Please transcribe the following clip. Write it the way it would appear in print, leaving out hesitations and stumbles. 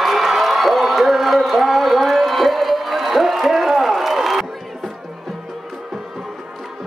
Ball carrier number 5, Ryan Campbell, touchdown.